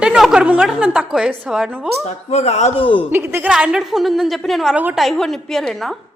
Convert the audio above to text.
అంటే నువ్వు ఒకరు ముంగట నన్ను తక్కువ చేస్తావా నువ్వు? తక్కువ కాదు. నీకు దగ్గర ఆండ్రాయిడ్ ఫోన్ ఉందని చెప్పి నేను వాళ్ళ ఐఫోన్ ఇప్పియలేనా?